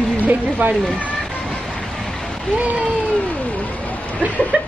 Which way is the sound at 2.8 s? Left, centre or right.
Left.